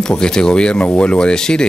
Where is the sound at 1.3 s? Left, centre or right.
Centre.